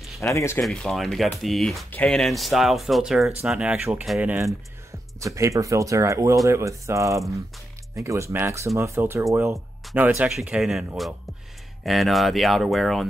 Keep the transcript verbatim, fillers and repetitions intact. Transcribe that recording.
And I think it's gonna be fine. We got the K and N style filter. It's not an actual K and N. It's a paper filter. I oiled it with, um, I think it was Maxima filter oil. No, it's actually K and N oil. And uh, the outerwear on